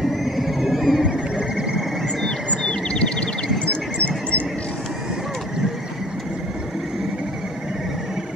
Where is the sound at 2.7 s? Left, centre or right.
Left.